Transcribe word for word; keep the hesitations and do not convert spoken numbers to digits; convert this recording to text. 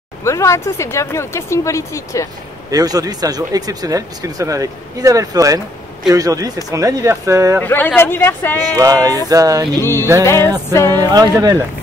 Bonjour à tous et bienvenue au Casting Politique. Et aujourd'hui c'est un jour exceptionnel puisque nous sommes avec Isabelle Florennes et aujourd'hui c'est son anniversaire. Joyeux anniversaire. Joyeux anniversaire. Alors Isabelle,